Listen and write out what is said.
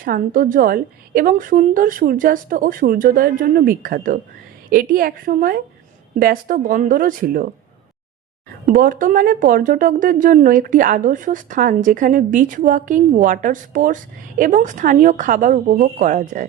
শান্ত জল এবং সুন্দর সূর্যাস্ত ও সূর্যোদয়ের জন্য বিখ্যাত। এটি একসময় ব্যস্ত বন্দরও ছিল। বর্তমানে পর্যটকদের জন্য একটি আদর্শ স্থান, যেখানে beach walking, water sports এবং স্থানীয় খাবার উপভোগ করা যায়।